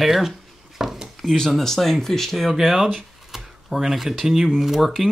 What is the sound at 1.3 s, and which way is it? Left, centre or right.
Speech, centre.